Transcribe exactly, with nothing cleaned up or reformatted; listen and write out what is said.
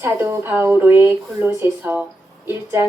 사도 바오로의 골로새서 일 장.